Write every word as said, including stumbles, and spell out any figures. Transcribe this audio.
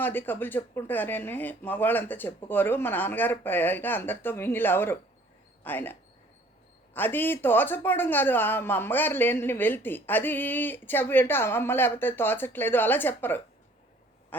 అది కబుర్లు చెప్పుకుంటారని మగవాళ్ళంతా చెప్పుకోరు. మా నాన్నగారు పైగా అందరితో మింగిల్ అవరు ఆయన. అది తోచపోవడం కాదు, మా అమ్మగారు లేని వెళ్తి అది చెప్పు అంటే అమ్మ లేకపోతే తోచట్లేదు అలా చెప్పరు.